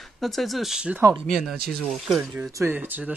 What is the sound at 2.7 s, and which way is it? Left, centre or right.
Speech, right.